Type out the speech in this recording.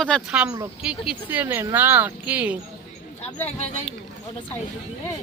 কোথায় থামলো, কি কি চেনে না কি? আমরা একবার যাই ওটা সাইডে দিয়ে।